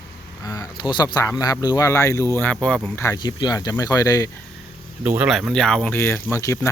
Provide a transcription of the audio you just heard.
โทรสอบถามนะครับ หรือว่าไล่ดูนะครับ เพราะว่าผมถ่ายคลิปอยู่อาจจะไม่ค่อยได้ ดูเท่าไหร่มันยาวบางทีบางคลิปนะ